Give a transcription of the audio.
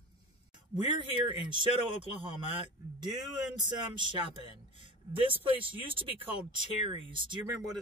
We're here in Chouteau, Oklahoma, doing some shopping. This place used to be called Cherry's. Do you remember what